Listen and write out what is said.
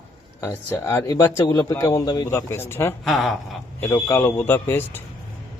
আচ্ছা, আর এই বাচ্চাগুলো আপনি কেমন দামে? বুদাপেস্ট, হ্যাঁ। হ্যাঁ হ্যাঁ হ্যাঁ। এটাও কালো বুদাপেস্ট।